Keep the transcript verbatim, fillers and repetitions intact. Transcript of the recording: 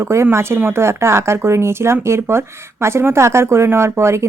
করে মাছের মতো একটা আকার করে নিয়েছিলাম। এরপর মাছের মতো আকার করে নেওয়ার পরে।